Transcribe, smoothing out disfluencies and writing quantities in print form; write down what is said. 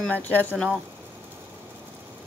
Much ethanol.